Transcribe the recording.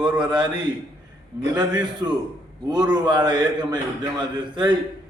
ఓర్వరాని నిలదీస్తూ ఊరు వాడ ఏకమై ఉద్యమాలు చేస్తాయి.